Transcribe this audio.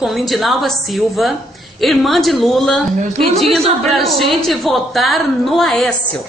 Com Lindinalva Silva, irmã de Lula, pedindo pra gente votar no Aécio.